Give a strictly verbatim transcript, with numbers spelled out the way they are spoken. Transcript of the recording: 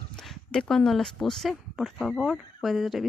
De cuando las puse, por favor, puedes revisar.